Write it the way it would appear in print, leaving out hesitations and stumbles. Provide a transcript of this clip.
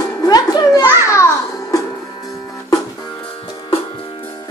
Rock'n'roll.